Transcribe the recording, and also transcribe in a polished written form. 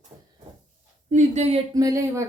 ನಿದ್ದೆಗೆಟ್ಟ ಮೇಲೆ ಇವಾಗ.